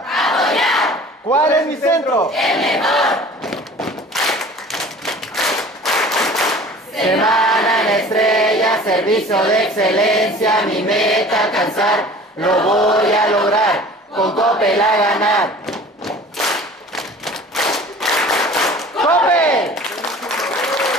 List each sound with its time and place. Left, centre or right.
0.1 s battle cry: centre
7.2 s choir: centre
12.4 s chant: centre
14.1 s a sound: centre
14.6 s chant: centre
15.0 s whip: centre
17.7 s clapping: centre
18.8 s a sound: centre
20.2 s applause: centre